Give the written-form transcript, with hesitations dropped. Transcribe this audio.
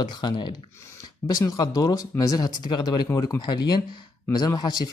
هاد الخانة هادي. باش نلقى الدروس، مازال هاد التطبيق دابا اللي كنوريكم حاليا مازال ما حاطش.